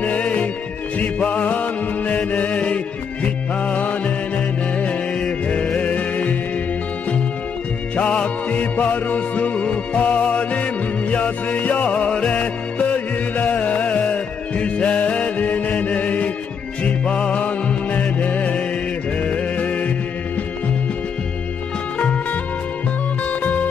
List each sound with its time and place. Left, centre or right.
0.0 s music: left
7.9 s music: left
21.9 s music: left